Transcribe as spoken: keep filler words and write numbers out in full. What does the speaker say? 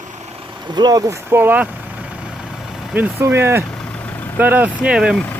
Vlogów z pola. Więc w sumie teraz nie wiem.